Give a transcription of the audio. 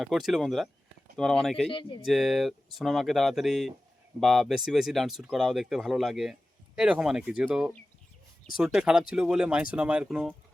করছিল বন্ধুরা, তোমরা অনেকেই, যে সোনামাকে তাড়াতাড়ি বা বেশি বেশি ডান্স শ্যুট করাও দেখতে ভালো লাগে, এরকম অনেক কিছু। তো শরীরটা খারাপ ছিল বলে মাহি সোনামায়ের কোনো